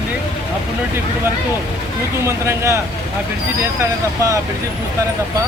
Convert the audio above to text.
అప్పటి నుండి ఇప్పటి వరకు తూతూ మంత్రంగా ఆ బ్రిడ్జి చేస్తారే తప్ప, ఆ బ్రిడ్జి పూస్తారే తప్ప.